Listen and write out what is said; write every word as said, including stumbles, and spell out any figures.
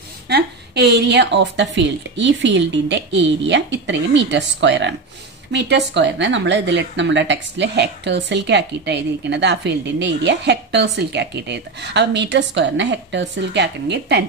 Area of the field, ഈ ഫീൽഡിന്റെ area ഇത്രയും മീറ്റർ സ്ക്വയർ ആണ്. മീറ്റർ സ്ക്വയറിനെ നമ്മൾ ഇതിൽ നമ്മുടെ ടെക്സ്റ്റിൽ ഹെക്ടേഴ്സിലേക്ക് ആക്കിയിട്ട് എഴുതിയിരിക്കുന്നത്. ആ ഫീൽഡിന്റെ ഏരിയ ഹെക്ടേഴ്സിലേക്ക് ആക്കിയിട്ട് എഴുതുക. അപ്പോൾ മീറ്റർ സ്ക്വയറിനെ ഹെക്ടേഴ്സിലേക്ക് ആക്കണമെങ്കിൽ ടെൻ.